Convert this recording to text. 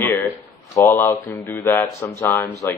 Here, Fallout can do that sometimes. Like.